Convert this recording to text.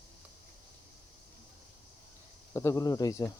কতগুলো উঠাইছো?